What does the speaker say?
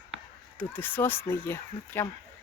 Тут і сосни є, ну прям.